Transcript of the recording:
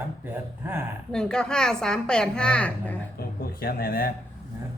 385 195385 นั่นแหละ ผู้เขียนให้แน่ นะ